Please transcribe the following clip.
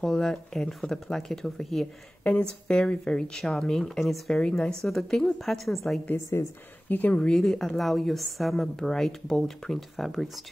Collar and for the placket over here, and it's very, very charming and it's very nice. So the thing with patterns like this is you can really allow your summer bright bold print fabrics.